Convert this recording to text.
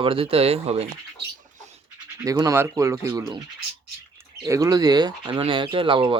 দিতে হবে। দেখুন আমার কোয়েল পাখিগুলো, এগুলো দিয়ে আমি অনেক লাভবান।